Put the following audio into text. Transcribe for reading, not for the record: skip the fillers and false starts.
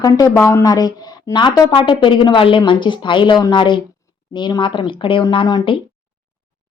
కంటే బాగున్నారే, నాతో పాటే పెరిగిన వాళ్లే మంచి స్థాయిలో ఉన్నారే, నేను మాత్రం ఇక్కడే ఉన్నాను అంటే.